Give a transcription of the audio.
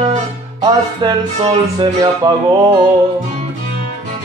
Hasta el sol se me apagó.